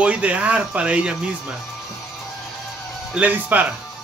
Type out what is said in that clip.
Idear para ella misma. Le dispara.